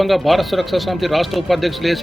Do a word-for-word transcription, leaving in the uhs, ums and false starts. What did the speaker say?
భారత సురక్ష సమితి రాష్ట్ర ఉపాధ్యక్షులు.